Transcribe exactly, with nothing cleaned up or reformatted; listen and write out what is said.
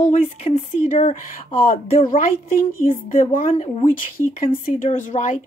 Always consider uh, the right thing is the one which he considers right.